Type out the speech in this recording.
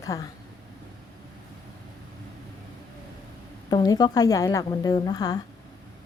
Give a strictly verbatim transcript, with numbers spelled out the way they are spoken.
ค่ะ ตรงนี้ก็ขยายหลักเหมือนเดิมนะคะ